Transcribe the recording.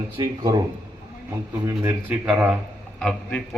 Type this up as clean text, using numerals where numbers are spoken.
Mulching करून मग तुम्ही मिरची करा अगदी.